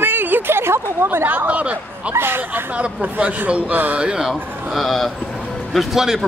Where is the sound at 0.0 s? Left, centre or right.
Right.